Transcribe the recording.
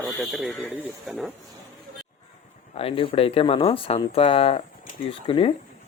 తర్వాత అయితే రేట్లు అడిగి చెప్తాను. అండ్ ఇప్పుడైతే మనం సంత తీసుకుని.